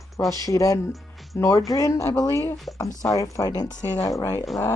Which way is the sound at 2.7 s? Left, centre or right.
Left.